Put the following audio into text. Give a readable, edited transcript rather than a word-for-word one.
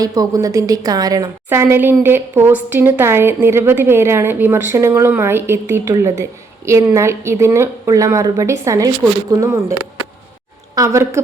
പോകുന്നതിന്റെ കാരണം. സനലിന്റെ പോസ്റ്റിനു താഴെ നിരവധി പേരാണ് വിമർശനങ്ങളുമായി എത്തിയിട്ടുള്ളത്. എന്നാൽ ഇതിന് ഉള്ള മറുപടി സനൽ കൊടുക്കുന്നുമുണ്ട്. അവർക്ക്.